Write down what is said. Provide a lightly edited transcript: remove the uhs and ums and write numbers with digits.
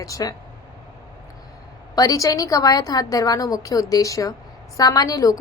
છે. પરિચયની કવાયત હાથ ધરવાનો મુખ્ય ઉદ્દેશ્ય સામાન્ય લોકો.